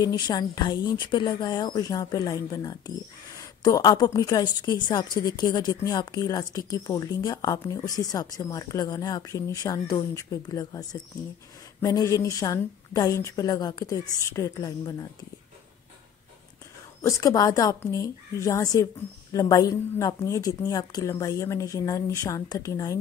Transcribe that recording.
ये निशान 2.5 इंच पे लगाया और यहाँ पे लाइन बना दी है। तो आप अपनी चॉइस के हिसाब से देखिएगा, जितनी आपकी इलास्टिक की फोल्डिंग है आपने उस हिसाब से मार्क लगाना है। आप ये निशान 2 इंच पे भी लगा सकती हैं। मैंने ये निशान 2.5 इंच पे लगा के तो एक स्ट्रेट लाइन बना दी है। उसके बाद आपने यहाँ से लंबाई नापनी है, जितनी आपकी लंबाई है। मैंने ये निशान 39।